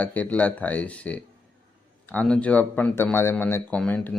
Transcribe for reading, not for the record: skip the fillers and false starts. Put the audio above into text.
કેટલા થાય છે? આનો જવાબ પણ તમારે મને કોમેન્ટ.